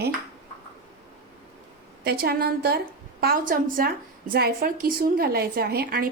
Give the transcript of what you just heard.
त्याच्यानंतर पाव चमचा जायफळ किसून घालायचं आहे आणि.